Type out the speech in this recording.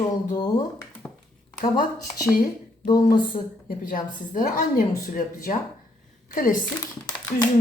Olduğu kabak çiçeği dolması yapacağım sizlere. Annem usulü yapacağım. Klasik üzüm.